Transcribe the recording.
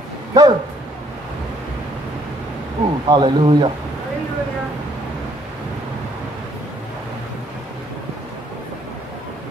Go. Ooh, hallelujah. Hallelujah.